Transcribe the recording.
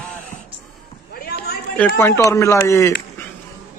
एक पॉइंट और मिला ये।